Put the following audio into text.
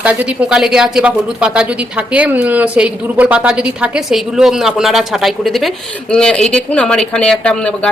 পাতা যদি পোকা লেগে আছে বা হলুদ পাতা যদি থাকে, সেই দুর্বল পাতা যদি থাকে, সেইগুলো আপনারা ছাঁটাই করে দেবেন। এই দেখুন আমার এখানে একটা।